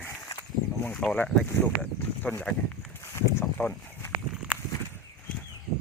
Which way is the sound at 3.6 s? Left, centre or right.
Left.